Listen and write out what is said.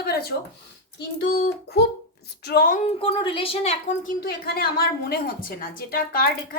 পেরেছো? কিন্তু খুব স্ট্রং কোনো রিলেশন এখন কিন্তু এখানে আমার মনে হচ্ছে না, যেটা কার্ড এখানে।